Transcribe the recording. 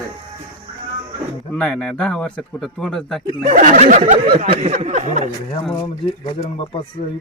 नाही नाही, 10 वर्षात कुठं तोंडच दाखल नाही. बरोबर. ह्यामुळं म्हणजे बजरंग बाप्पाच.